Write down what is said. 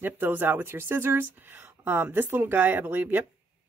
Snip those out with your scissors. This little guy, I believe, yep.